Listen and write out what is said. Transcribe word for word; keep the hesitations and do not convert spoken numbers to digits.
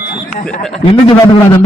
எந்திரிச்சு பேசக்கூடாது.